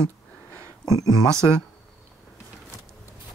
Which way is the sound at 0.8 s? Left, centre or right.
Left.